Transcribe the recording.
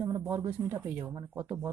আমরা বর্গ সেমিটা পেয়ে যাবো, মানে কত বর্গ।